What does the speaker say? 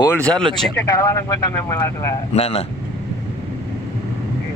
బోల్డు సార్లు వచ్చాను. కలవాలనుకుంటున్నాం మిమ్మల్ని అసలు. నాన్న.